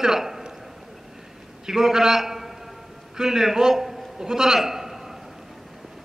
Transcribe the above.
ては、日頃から訓練を怠らず。